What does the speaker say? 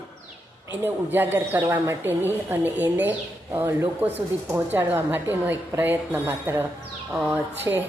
એને ઉજાગર કરવા માટેની અને એને લોકો સુધી પહોંચાડવા માટેનો એક પ્રયત્ન માત્ર છે.